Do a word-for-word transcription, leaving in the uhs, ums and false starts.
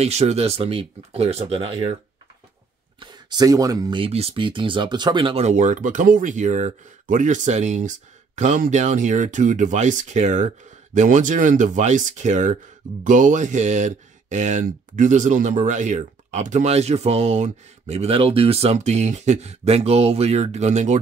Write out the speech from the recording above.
Make sure this, let me clear something out here. Say you want to maybe speed things up. It's probably not going to work, but come over here, go to your settings, come down here to device care. Then once you're in device care, go ahead and do this little number right here. Optimize your phone. Maybe that'll do something. Then go over your, and then go